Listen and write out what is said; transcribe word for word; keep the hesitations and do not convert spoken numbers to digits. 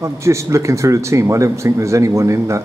I'm just looking through the team. I don't think there's anyone in that.